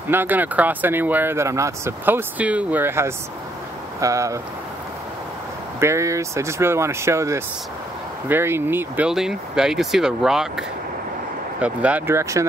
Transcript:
I'm not going to cross anywhere that I'm not supposed to, where it has barriers. I just really want to show this very neat building. Now you can see the rock up that direction.